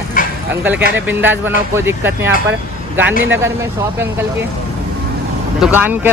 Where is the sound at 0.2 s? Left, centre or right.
Left.